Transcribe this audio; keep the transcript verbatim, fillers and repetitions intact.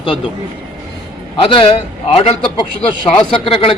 ಆದರೆ ಆಡಳಿತ ಪಕ್ಷದ ಶಾಸಕರುಗಳಿಗೆ.